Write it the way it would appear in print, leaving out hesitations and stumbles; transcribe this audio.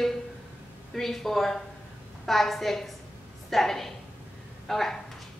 3, 4, 5, 6, 7, 8. Okay.